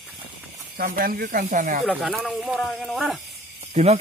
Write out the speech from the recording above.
Sampean ki kancane aku. Lah ganang nang umur ora ngene ora lah. Dina.